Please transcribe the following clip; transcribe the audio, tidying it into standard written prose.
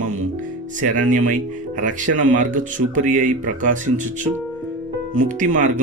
శరణ్యమై రక్షణ మార్గ చూపరి అయి ప్రకాశించుచు ముక్తి మార్గం.